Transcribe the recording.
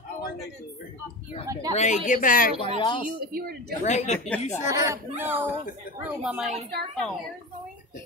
Ray, get back. If you were to jump, Ray, you sure? I have no room on my phone.